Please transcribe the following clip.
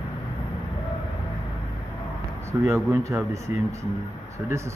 So we are going to have the same thing here. So this is